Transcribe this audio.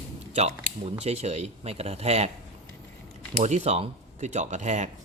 เจาะหมุนเฉยๆ ไม่กระแทก โหมดที่ 2 คือเจาะกระแทก